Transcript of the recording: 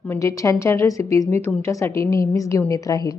म्हणजे छान छान रेसिपीज मी तुमच्यासाठी नेहमीच घेऊन येत राहील.